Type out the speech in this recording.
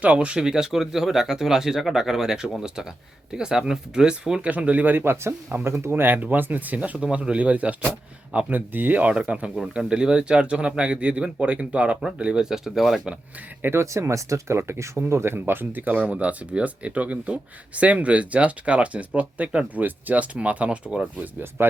অবশ্যই বিকাশ করে দিতে হবে। ঢাকাতে হলে 80 টাকা, ঢাকার বাইরে 150 টাকা, ঠিক আছে? আপনি dress full cash on delivery পাচ্ছেন, আমরা কিন্তু কোনো অ্যাডভান্স নিচ্ছি না, শুধুমাত্র ডেলিভারি চার্জটা আপনি দিয়ে অর্ডার কনফার্ম করুন। কারণ ডেলিভারি চার্জ যখন আপনি আগে দিয়ে দিবেন, পরে কিন্তু আর আপনার ডেলিভারি চার্জটা দেওয়া লাগবে না। এটা হচ্ছে মাস্টার্ড কালারটা, কি সুন্দর দেখেন, বাসন্তী কালারের মধ্যে আছে ভিউয়ার্স। এটাও কিন্তু same dress, just colour change. প্রত্যেকটা ড্রেস জাস্ট মাথা নষ্ট করা ড্রেস ভিউয়ার্স। প্রায়।